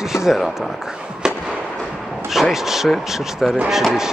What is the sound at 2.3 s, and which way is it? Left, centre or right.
Speech, centre.